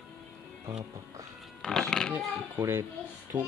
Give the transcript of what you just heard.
パワーパック。そして、これと、